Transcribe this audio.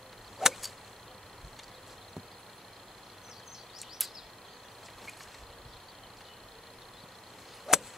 (no speech)